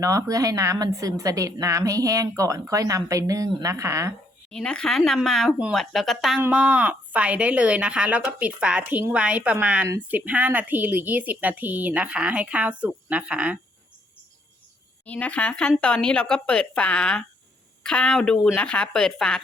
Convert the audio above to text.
เนาะเพื่อให้น้ำมันซึมสะเด็ดน้ำให้แห้งก่อนค่อยนำไปนึ่งนะคะ นี่นะคะนำมาหวดแล้วก็ตั้งหม้อไฟได้เลยนะคะ แล้วก็ปิดฝาทิ้งไว้ประมาณ 15 นาทีหรือ 20 นาทีนะคะ ให้ข้าวสุกนะคะ นี่นะคะ ขั้นตอนนี้เราก็เปิดฝา ข้าวดูนะคะ เปิดฝา